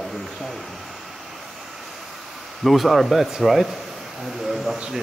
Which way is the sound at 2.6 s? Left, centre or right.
Centre.